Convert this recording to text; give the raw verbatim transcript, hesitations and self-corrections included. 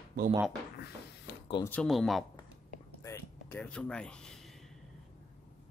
mười một, cuộn số mười một. Đây, kéo xuống đây.